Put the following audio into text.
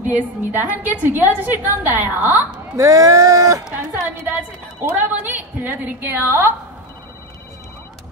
준비했습니다. 함께 즐겨주실 건가요? 네! 감사합니다. 오라버니 들려드릴게요.